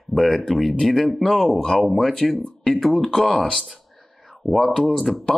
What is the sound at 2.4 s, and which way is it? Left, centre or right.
Speech, centre.